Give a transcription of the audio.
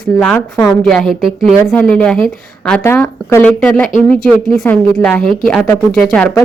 Lakh form जे आहेत ते clear झालेले आहेत. आता कलेक्टरला इमिजिएटली सांगितलं आहे की आता पुढच्या 4-5